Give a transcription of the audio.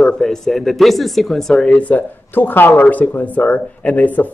Surface. And this sequencer is a two-color sequencer, and it's a